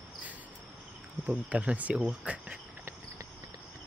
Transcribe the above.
Bugtaw lang si Uwak.